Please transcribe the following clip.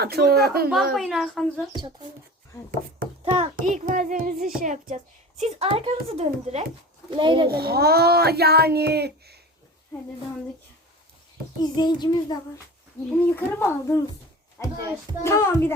Bakmayın arkanıza. Tamam, ilk malzememizi şey yapacağız. Siz arkanızı dönün direkt. Neyle dönelim? Oha yani. Hadi döndük. İzleyicimiz de var. Bunu yukarı mı aldınız? Hadi. Tamam, bir.